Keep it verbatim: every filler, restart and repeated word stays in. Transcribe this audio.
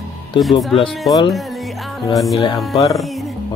Itu dua belas volt dengan nilai ampere.